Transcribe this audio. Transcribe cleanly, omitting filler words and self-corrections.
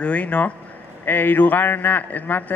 Arduino, hirugarrena Smart.